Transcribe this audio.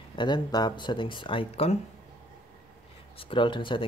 And then tap settings icon, scroll down setting.